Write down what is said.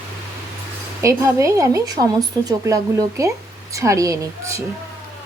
এভাবেই আমি সমস্ত চোকলাগুলোকে ছাড়িয়ে নিচ্ছি।